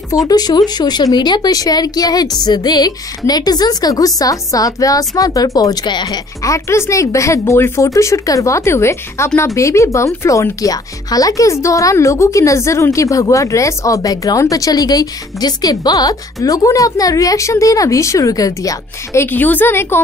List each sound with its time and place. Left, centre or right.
0.3 s speech: left
6.4 s speech: left
19.2 s a woman's voice: left